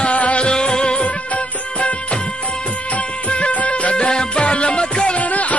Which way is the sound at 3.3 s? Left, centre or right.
Left.